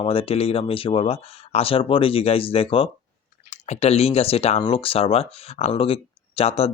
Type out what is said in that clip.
আমাদের টেলিগ্রামে এসে পড়বা। আসার পর এই যে গাইজ দেখো একটা লিঙ্ক আছে, এটা আনলক সার্ভার, আনলকে চাতা।